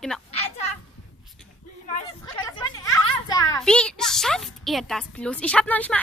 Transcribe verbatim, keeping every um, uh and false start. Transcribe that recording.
Genau. Alter! Ich weiß, das ist mein erster. Wie schafft ihr das bloß? Ich habe noch nicht mal